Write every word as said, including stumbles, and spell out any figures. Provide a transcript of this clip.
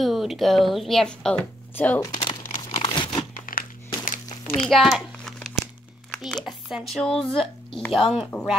Food goes, we have, oh, so we got the Essentials Young.